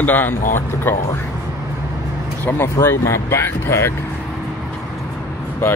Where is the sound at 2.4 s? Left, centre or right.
Left.